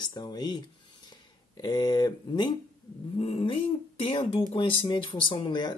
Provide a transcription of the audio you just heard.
Questão aí, nem tendo o conhecimento de função